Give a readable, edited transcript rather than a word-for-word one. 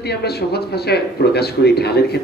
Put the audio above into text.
যদি আমরা সহজ ভাষায় প্রকাশ করি, ঢালের ক্ষেত্রে।